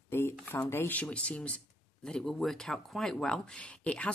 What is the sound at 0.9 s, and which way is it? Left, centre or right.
Speech, centre.